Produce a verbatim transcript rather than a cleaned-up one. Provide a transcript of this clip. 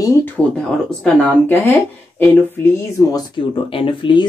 होता है और उसका नाम क्या है? Anopheles mosquito. Anopheles.